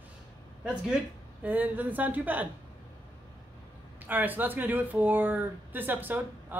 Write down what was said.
That's good, and it doesn't sound too bad. All right, so that's gonna do it for this episode.